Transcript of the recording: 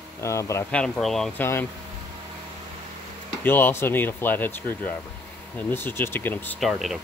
But I've had them for a long time. You'll also need a flathead screwdriver. And this is just to get them started,